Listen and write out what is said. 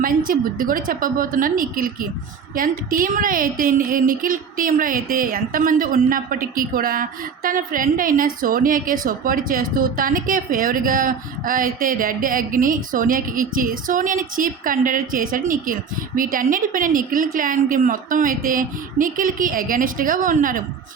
మంచి బుద్ధి కూడా చెప్పబోతున్నారు నిఖిల్కి. ఎంత టీంలో అయితే నిఖిల్ టీంలో అయితే ఎంతమంది ఉన్నప్పటికీ కూడా తన ఫ్రెండ్ అయిన సోనియాకే సపోర్ట్ చేస్తూ తనకే ఫేవర్గా అయితే రెడ్ ఎగ్ని సోనియాకి ఇచ్చి సోనియాని చీప్ కండక్టర్ చేశాడు నిఖిల్. వీటన్నిటిపైన నిఖిల్ క్లాన్కి మొత్తం అయితే నిఖిల్కి అగెనిస్ట్గా ఉన్నారు.